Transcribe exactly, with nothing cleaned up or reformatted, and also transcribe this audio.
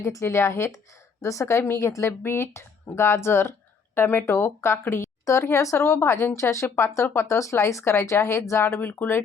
घेतलेले आहेत. जसं काही मी घेतले बीट, गाजर, टमॅटो, काकडी. तर ह्या सर्व भाज्यांचे असे पातळ पातळ स्लाइस करायचे आहेत, जाड बिलकुलही.